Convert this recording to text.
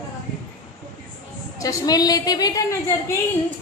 चश्मे लेते बेटा नजर के।